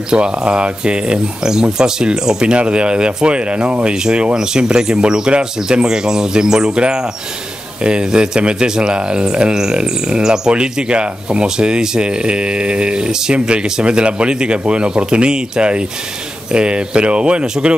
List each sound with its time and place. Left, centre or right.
0.1 s speech: right
7.8 s speech: right